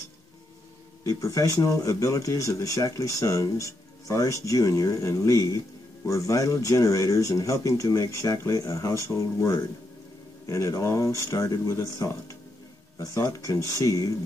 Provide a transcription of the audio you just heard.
The professional abilities of the Shaklee sons, Forrest Jr. and Lee, were vital generators in helping to make Shaklee a household word. And it all started with a thought. A thought conceived